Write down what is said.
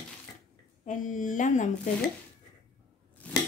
എല്ലാം നമുക്കിത്.